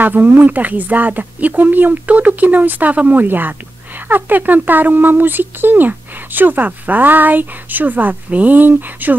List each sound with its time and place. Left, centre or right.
0.0 s speech: right